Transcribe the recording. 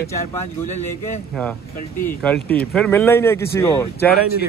4-5 गोले लेके हाँ कल्टी कल्टी, फिर मिलना ही नहीं है किसी को, चेहरा ही नहीं।